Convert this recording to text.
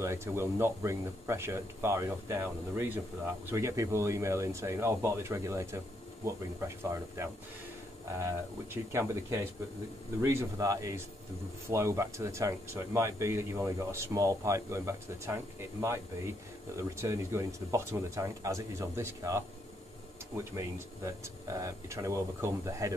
Regulator will not bring the pressure far enough down, and the reason for that, so we get people email in saying, oh, I've bought this regulator, won't bring the pressure far enough down, which it can be the case, but the reason for that is the flow back to the tank. So it might be that you've only got a small pipe going back to the tank. It might be that the return is going into the bottom of the tank, as it is on this car, which means that you're trying to overcome the head.